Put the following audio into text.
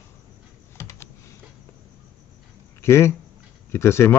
Okey, kita semak.